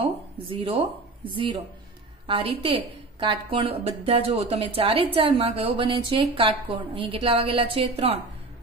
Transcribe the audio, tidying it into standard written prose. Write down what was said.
0 0. આ રીતે કાટકોણ બધા જો તમે ચારે ચારમાં કયો બને છે? કાટકોણ. અહીં કેટલા વાગેલા છે? 3.